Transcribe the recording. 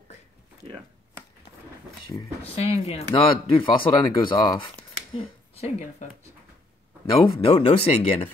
Yeah. Sure. Sangan. No, dude, Fossil Dyna goes off. Yeah, Sangan effect. No, no, no Sangan effect.